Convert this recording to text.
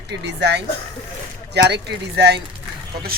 একটি ডিজাইন, যে আরেকটি ডিজাইন কত।